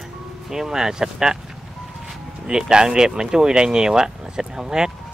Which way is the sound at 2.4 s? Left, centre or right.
Centre.